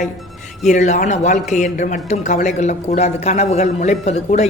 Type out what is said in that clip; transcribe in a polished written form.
இருளான வாழ்க்கை என்று மட்டும் கவலை கொள்ளக்கூடாது. கனவுகள் முளைப்பது கூட.